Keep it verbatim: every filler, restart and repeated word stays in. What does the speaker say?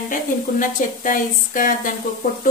అంటే దీనికి ఉన్న చెత్త, ఇసుక, దానికి పొట్టు.